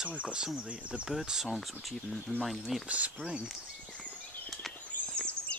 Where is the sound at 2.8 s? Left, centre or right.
Right.